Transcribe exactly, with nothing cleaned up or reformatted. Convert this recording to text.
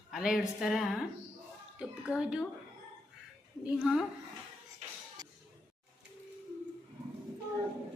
అలా ఏడుస్తారా? తప్పు కాదు.